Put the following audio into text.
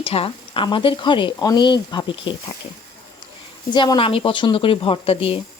পিঠা আমাদের ঘরে অনেকভাবে খেয়ে থাকে। যেমন আমি পছন্দ করি ভর্তা দিয়ে।